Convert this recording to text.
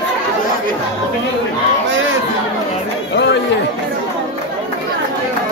Oye.